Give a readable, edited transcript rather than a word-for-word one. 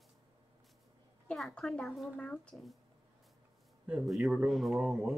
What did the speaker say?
Yeah, I climbed that whole mountain. Yeah, but you were going the wrong way.